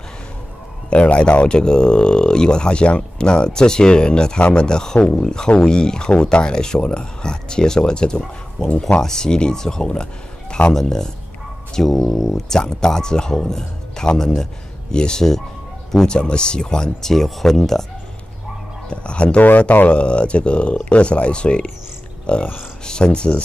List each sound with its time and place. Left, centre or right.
0.8 s speech: left; by 17.8 s centre
18.9 s speech: left